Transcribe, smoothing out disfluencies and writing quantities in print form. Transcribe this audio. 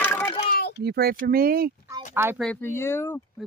Have a good day. You pray for me. I pray for you. We